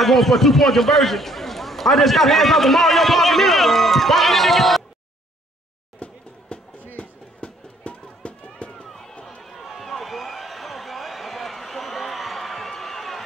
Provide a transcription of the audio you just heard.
Going for a 2-point conversion. I just got hands off to Mario Barganier.